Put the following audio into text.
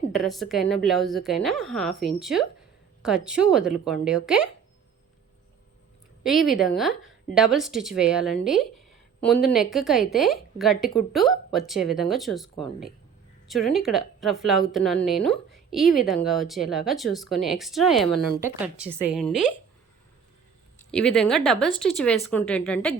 డ్రెస్కైనా బ్లౌజ్కైనా half inch ఖర్చు వదులుకోండి. Okay, ఈ విధంగా డబుల్ స్టిచ్ వేయాలండి. ముందు నెక్కకైతే గట్టి కుట్టు వచ్చే విధంగా చూసుకోండి. చూడండి, ఇక్కడ రఫ్ లాగుతున్నాను నేను. ఈ విధంగా వచ్చేలాగా చూసుకొని ఎక్స్ట్రా ఏమైనా ఉంటే కట్ చేసేయండి. ఈ విధంగా డబుల్ స్టిచ్ వేసుకుంటే ఏంటంటే